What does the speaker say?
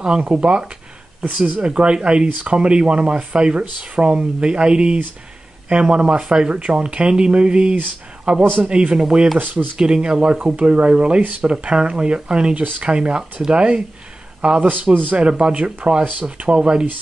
Uncle Buck. This is a great 80s comedy, one of my favourites from the 80s, and one of my favourite John Candy movies. I wasn't even aware this was getting a local Blu-ray release, but apparently it only just came out today. This was at a budget price of $12.86.